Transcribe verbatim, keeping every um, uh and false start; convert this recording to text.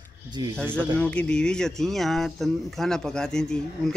जी। हज़रत नूह की बीवी जो थी यहाँ खाना पकाती थी उनका।